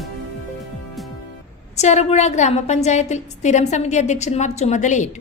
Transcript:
ചെറുപുഴ ഗ്രാമപഞ്ചായത്തിൽ സ്ഥിരം സമിതി അധ്യക്ഷന്മാർ ചുമതലയേറ്റു.